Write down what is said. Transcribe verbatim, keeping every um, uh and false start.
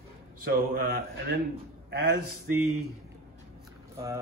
So, uh, and then as the uh,